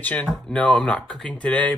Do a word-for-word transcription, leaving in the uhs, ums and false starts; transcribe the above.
No, I'm not cooking today.